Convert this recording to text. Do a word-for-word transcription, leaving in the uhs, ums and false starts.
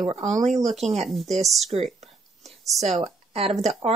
We're only looking at this group. So out of the